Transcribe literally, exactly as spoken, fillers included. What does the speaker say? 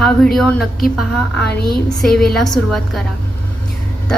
हा व्हिडिओ नक्की पहा आणि सेवेला सुरुवात करा. तर.